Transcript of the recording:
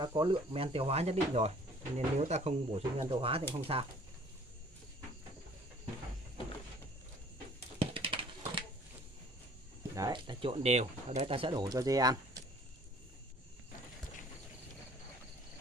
Có lượng men tiêu hóa nhất định rồi, nên nếu ta không bổ sung men tiêu hóa thì không sao. Đấy, ta trộn đều, sau đấy ta sẽ đổ cho dê ăn.